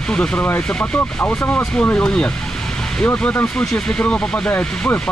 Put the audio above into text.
Оттуда срывается поток, а у самого склона его нет. И вот в этом случае, если крыло попадает в